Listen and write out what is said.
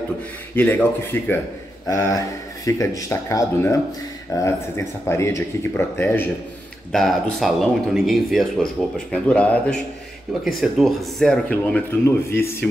E é legal que fica destacado, né? Você tem essa parede aqui que protege do salão, então ninguém vê as suas roupas penduradas. E o aquecedor 0 km, novíssimo.